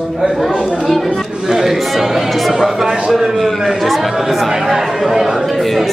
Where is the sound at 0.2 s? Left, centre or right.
Centre.